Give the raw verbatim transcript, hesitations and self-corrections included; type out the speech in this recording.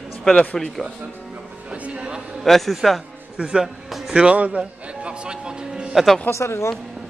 C'est pas la folie quoi. Ouais, c'est ça, c'est ça, c'est vraiment ça. Attends, prends ça deux secondes.